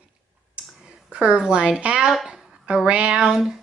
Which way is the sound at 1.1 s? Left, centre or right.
Centre.